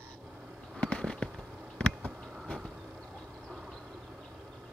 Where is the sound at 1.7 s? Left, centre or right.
Centre.